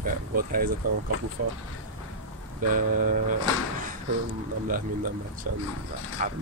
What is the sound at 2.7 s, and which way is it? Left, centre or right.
Speech, right.